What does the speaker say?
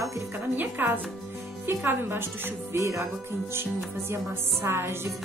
Eu queria ficar na minha casa. Ficava embaixo do chuveiro, água quentinha, fazia massagem.